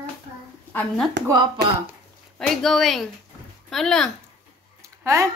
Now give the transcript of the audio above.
I'm not guapa. Where are you going? Hala. Huh?